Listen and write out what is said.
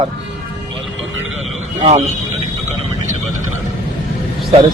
సరే.